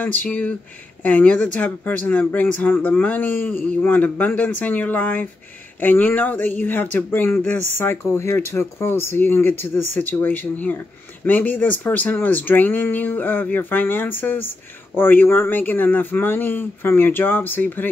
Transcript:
You, and you're the type of person that brings home the money. You want abundance in your life, and you know that you have to bring this cycle here to a close so you can get to this situation here. Maybe this person was draining you of your finances, or you weren't making enough money from your job, so you put it.